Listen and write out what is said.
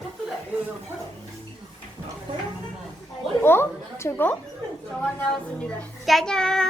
어? 저거? 저만 남았습니다. 짜잔.